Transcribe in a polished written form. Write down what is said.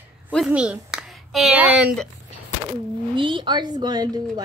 With me. And we are just going to do